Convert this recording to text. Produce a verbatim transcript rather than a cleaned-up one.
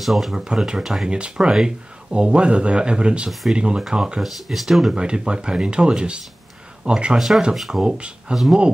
Result of a predator attacking its prey, or whether they are evidence of feeding on the carcass, is still debated by paleontologists. Our Triceratops corpse has more